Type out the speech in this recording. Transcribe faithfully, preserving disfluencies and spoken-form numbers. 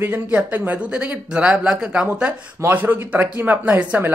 की हद तक महदूद है। देखिए, ज़राए अबलाग का काम होता है माशरों की तरक्की में अपना हिस्सा मिला।